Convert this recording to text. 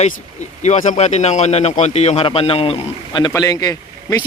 Guys, iwasan po natin ng konti yung harapan ng palengke. May